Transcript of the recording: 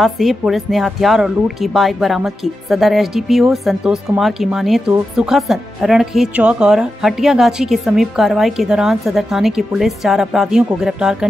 से पुलिस ने हथियार और लूट की बाइक बरामद की। सदर SDPO Santosh Kumar की माने तो सुखासन, रणखेत चौक और हटिया गाछी के समीप कार्रवाई के दौरान सदर थाने की पुलिस 4 अपराधियों को गिरफ्तार।